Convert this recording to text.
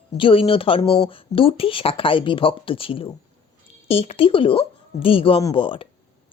জৈন ধর্ম দুটি শাখায় বিভক্ত ছিল। একটি হল দিগম্বর।